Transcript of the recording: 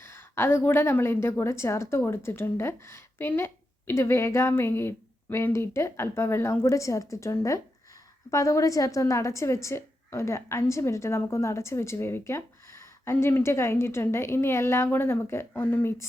അതുകൂടെ നമ്മൾ ഇതിന്റെ കൂടെ ചേർത്ത് കൊടുത്തിട്ടുണ്ട്. പിന്നെ ഇത് വേകാൻ വേണ്ടിയിട്ട് അല്പം വെള്ളവും കൂടെ ചേർത്തിട്ടുണ്ട്. അപ്പോൾ അതും കൂടെ ചേർത്തൊന്ന് അടച്ച് വെച്ച് ഒരു 5 മിനിറ്റ് നമുക്കൊന്ന് അടച്ച് വെച്ച് വേവിക്കാം. 5 മിനിറ്റ് കഴിഞ്ഞിട്ടുണ്ട്. ഇനി എല്ലാം കൂടെ നമുക്ക് ഒന്ന് മിക്സ്.